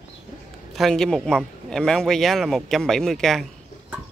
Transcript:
Thân với một mầm, em bán với giá là 170k.